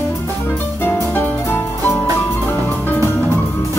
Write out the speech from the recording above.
(no speech)